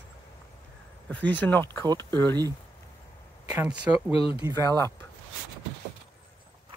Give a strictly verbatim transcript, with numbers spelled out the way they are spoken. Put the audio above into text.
If these are not caught early, cancer will develop.